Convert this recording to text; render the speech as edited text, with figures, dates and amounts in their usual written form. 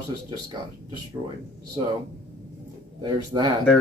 Just got destroyed. So there's that.